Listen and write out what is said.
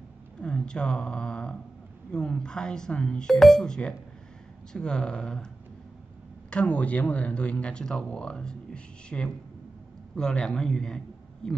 叫用 Python 学数学。这个看过我节目的人都应该知道，我学了两门语言，一门。